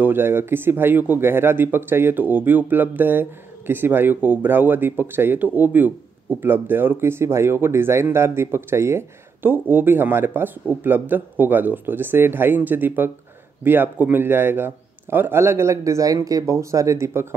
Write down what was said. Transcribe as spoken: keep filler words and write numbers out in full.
हो जाएगा। किसी भाइयों को गहरा दीपक चाहिए तो वो भी उपलब्ध है, किसी भाइयों को उभरा हुआ दीपक चाहिए तो वो भी उपलब्ध है, और किसी भाइयों को डिज़ाइनदार दीपक चाहिए तो वो भी हमारे पास उपलब्ध होगा दोस्तों। जैसे ढाई इंच दीपक भी आपको मिल जाएगा और अलग अलग डिज़ाइन के बहुत सारे दीपक।